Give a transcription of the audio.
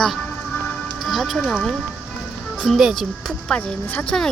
자, 사촌 형 군대에 지금 푹 빠져있는 사촌 형.